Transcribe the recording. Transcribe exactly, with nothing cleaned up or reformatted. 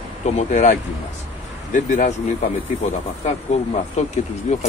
το μοτεράκι μας. Δεν πειράζουμε, είπαμε, τίποτα από αυτά, κόβουμε αυτό και τους δύο.